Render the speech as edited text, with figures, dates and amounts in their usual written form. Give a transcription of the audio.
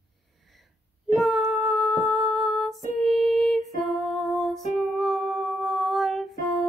La, si, fa, sol, fa.